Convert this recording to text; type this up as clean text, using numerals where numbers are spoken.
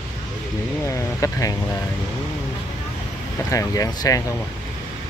Những khách hàng là những khách hàng dạng sang không à.